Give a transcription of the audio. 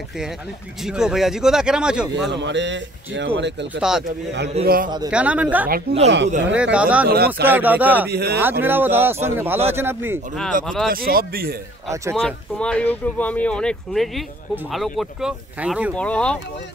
देखते हैं जीको भैया, जीको दा কেরম আছো? ये हमारे कलकत्ता उस्ताद। का भी क्या नाम है इनका? अरे দাদা নমস্কার দাদা, হাত মেলাবো দাদার সঙ্গে। ভালো আছেন আপনি? और उनका खुद का शॉप भी है। আচ্ছা। তোমার ইউটিউব আমি অনেক শুনেছি, খুব ভালো করছো, আরো বড় হও।